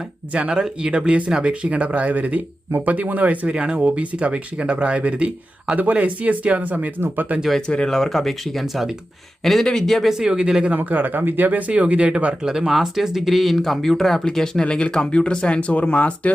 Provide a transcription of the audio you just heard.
General EWSന് അപേക്ഷിക്കേണ്ട പ്രായപരിധി. 33 വയസ്സ് വരെയാണ് OBCക്ക് അപേക്ഷിക്കേണ്ട പ്രായപരിധി. അതുപോലെ SC ST ആവുന്ന സമയത്ത് 35 വയസ്സ് വരെയുള്ളവർക്ക് അപേക്ഷിക്കാൻ സാധിക്കും. ഇനി ഇതിന്റെ വിദ്യാഭ്യാസ യോഗ്യതയിലേക്ക് നമുക്ക് കടക്കാം. വിദ്യാഭ്യാസ യോഗ്യതയായിട്ട് പറഞ്ഞിട്ടുള്ളത് masters degree in computer application അല്ലെങ്കിൽ computer science or masters.